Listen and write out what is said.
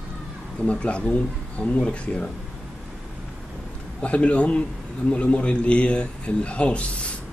كما تلاحظون أمور كثيرة. واحد من أهم الأمور اللي هي ال host.